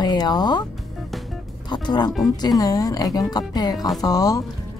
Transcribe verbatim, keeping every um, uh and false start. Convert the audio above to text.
거예요. 타투랑 꽁찌는 애견 카페에 가서.